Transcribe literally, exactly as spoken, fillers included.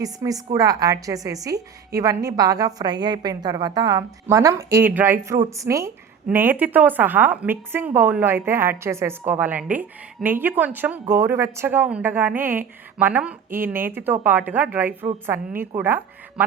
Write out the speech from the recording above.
కిస్మిస్ కూడా యాడ్ చేసేసి ఇవన్నీ బాగా ఫ్రై అయిపోయిన తర్వాత మనం ఈ డ్రై ఫ్రూట్స్ని నేతితో సహా మిక్సింగ్ బౌల్లో అయితే యాడ్ చేసేసుకోవాలండి. నెయ్యి కొంచెం గోరువెచ్చగా ఉండగానే మనం ఈ నేతితో పాటుగా డ్రై ఫ్రూట్స్ అన్నీ కూడా.